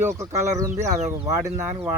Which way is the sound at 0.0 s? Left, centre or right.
Right.